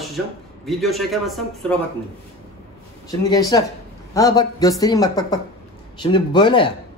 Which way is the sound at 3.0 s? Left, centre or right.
Centre.